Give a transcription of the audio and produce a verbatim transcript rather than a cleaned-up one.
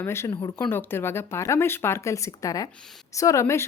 ರಮೇಶನ್ ಹುಡ್ಕೊಂಡು ಹೋಗ್ತಿರುವಾಗ ರಮೇಶ್ ಪಾರ್ಕಲ್ಲಿ ಸಿಗ್ತಾರೆ. ಸೊ ರಮೇಶ್.